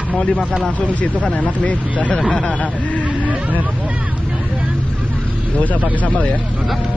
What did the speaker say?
Mau dimakan langsung di situ kan enak nih. Gak usah pakai sambal ya.